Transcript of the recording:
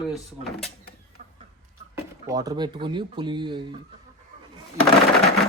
వేసుకున్నాం. వాటర్ పెట్టుకుని పులి.